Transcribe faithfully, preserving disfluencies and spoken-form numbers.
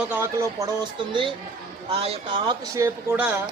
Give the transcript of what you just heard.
ఒక ఆకులో పొడవు వస్తుంది. ఆ యొక్క ఆకు షేప్ కూడా.